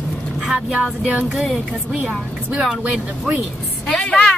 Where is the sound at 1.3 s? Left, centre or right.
Centre.